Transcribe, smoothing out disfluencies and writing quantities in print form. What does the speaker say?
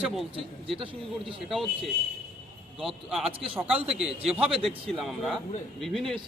বলছি, যেটা শুরু করছি সেটা হচ্ছে আজকে সকাল থেকে যেভাবে দেখছিলাম আমরা বিভিন্ন।